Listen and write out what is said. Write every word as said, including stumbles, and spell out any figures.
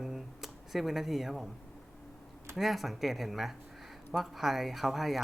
เสี้ยววินาทีครับผม เนี่ยสังเกตเห็นไหม ว่าพายเขาพยายาม